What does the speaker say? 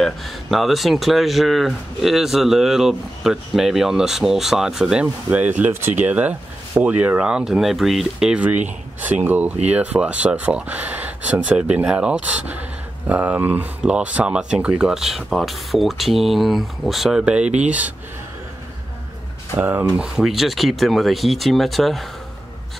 Now this enclosure is a little bit maybe on the small side for them. They live together all year round and they breed every single year for us so far since they've been adults. Last time I think we got about 14 or so babies. We just keep them with a heat emitter.